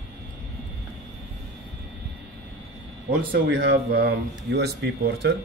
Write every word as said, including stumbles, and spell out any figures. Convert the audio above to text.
Also, we have um, U S B portal.